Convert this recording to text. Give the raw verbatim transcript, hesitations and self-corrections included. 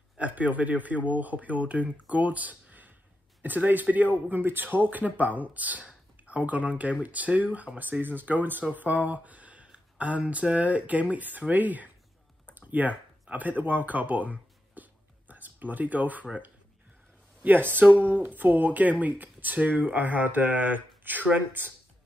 F P L video for you all. Hope you're all doing good. In today's video, we're gonna be talking about how we've gone on game week two, how my season's going so far, and uh, game week three. Yeah, I've hit the wildcard button. Let's bloody go for it. Yeah, so for game week two, I had uh, Trent,